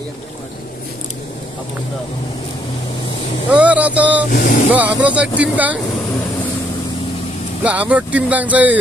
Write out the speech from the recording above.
ओ राजा, ल हाम्रो चाहिँ टिमदाङ, ल हाम्रो टिमदाङ चाहिँ।